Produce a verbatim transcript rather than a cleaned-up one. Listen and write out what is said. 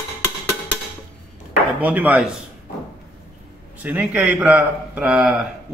É bom demais. Você nem quer ir pra, pra